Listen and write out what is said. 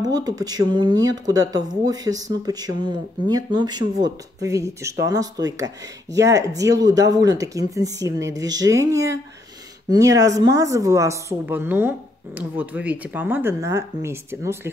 Работу, почему нет, куда-то в офис, ну почему нет. Ну, в общем, вот, вы видите, что она стойкая. Я делаю довольно-таки интенсивные движения, не размазываю особо, но вот вы видите, помада на месте, но слегка.